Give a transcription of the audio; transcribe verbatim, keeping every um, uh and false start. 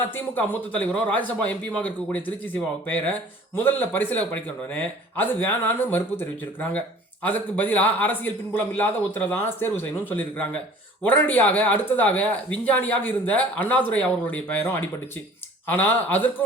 திமுக மூத்த தலைவரும் ராஜ்யசபா எம்பியுமாக இருக்கக்கூடிய திருச்சி சிவா பெயரை முதல்ல பரிசீலனை படிக்கணும்னு அது வேணான்னு மறுப்பு தெரிவிச்சிருக்கிறாங்க. அதற்கு பதிலாக அரசியல் பின்புலம் இல்லாத ஒருத்தரை தான் தேர்வு செய்யணும்னு சொல்லியிருக்கிறாங்க. உடனடியாக அடுத்ததாக விஞ்ஞானியாக இருந்த அண்ணாதுரை அவர்களுடைய பெயரும் அடிபட்டுச்சு. ஆனால் அதற்கும்